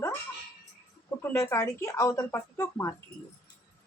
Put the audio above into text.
కుట్టుండే కాడికి అవతల పక్కకి ఒక మార్కింగ్.